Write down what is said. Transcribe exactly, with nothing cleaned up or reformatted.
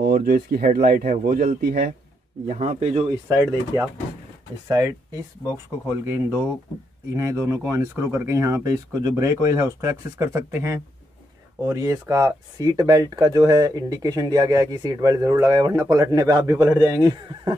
और जो इसकी हेडलाइट है वो जलती है। यहाँ पे जो इस साइड देखिए आप, इस साइड इस बॉक्स को खोल के इन दो इन्हें दोनों को अनस्क्रू करके यहाँ पे इसको जो ब्रेक ऑयल है उसको एक्सेस कर सकते हैं। और ये इसका सीट बेल्ट का जो है इंडिकेशन दिया गया है कि सीट बेल्ट ज़रूर लगाए, वरना पलटने पे आप भी पलट जाएंगे।